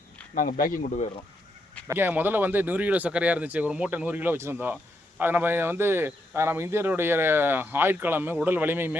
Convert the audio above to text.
நாங்கள் பேக்கிங் கொண்டு போயிடுறோம். இங்கே முதல்ல வந்து 100 கிலோ சர்க்கரையாக இருந்துச்சு. ஒரு மூட்டை 100 கிலோ வச்சுருந்தோம். அது நம்ம வந்து நம்ம இந்தியருடைய ஆயுட்காலமே உடல் வலிமையுமே.